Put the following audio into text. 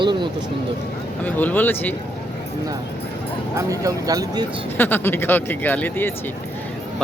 আলুর মতো সুন্দর। আমি ভুল বলেছি? না, আমি কাউকে গালি দিয়েছি? আমি কাউকে গালি দিয়েছি?